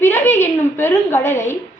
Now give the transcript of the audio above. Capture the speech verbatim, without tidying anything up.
பிறவி என்னும் பெருங்கடலை.